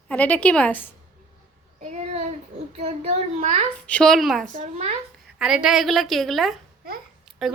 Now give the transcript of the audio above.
আর এটা কি মাছ? এটা হলো মাছ। শোল মাছ। শোল মাছ। আর এটা এগুলা কি এগুলা? হ্যাঁ?